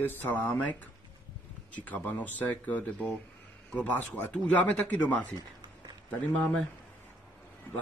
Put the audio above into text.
Salámek, či kabanosek, nebo klobásku. A tu uděláme taky domácí. Tady máme.